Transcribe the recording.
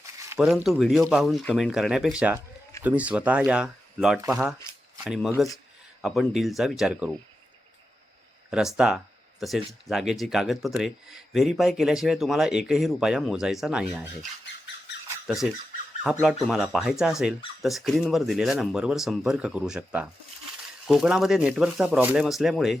परंतु व्हिडिओ पाहून कमेंट करण्यापेक्षा तुम्ही स्वतः या, प्लॉट पहा आणि मगच आपण डीलचा विचार करू. रस्ता तसेच जागेची कागदपत्रे व्हेरीफाय केल्याशिवाय तुम्हाला एकही रुपया मोजायचा नाही आहे. तसेच हा प्लॉट तुम्हाला पाहायचा असेल तर स्क्रीनवर दिलेल्या नंबरवर संपर्क करू शकता. कोकणामध्ये नेटवर्कचा प्रॉब्लेम असल्यामुळे.